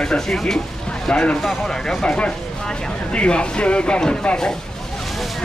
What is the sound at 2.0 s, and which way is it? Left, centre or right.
Speech, left.